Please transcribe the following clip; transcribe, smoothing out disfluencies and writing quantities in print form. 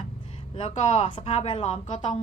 แล้วก็สภาพแวดล้อมก็ต้อง